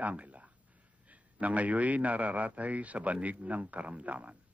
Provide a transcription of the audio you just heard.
Angela, na ngayoy nararatay sa banig ng karamdaman.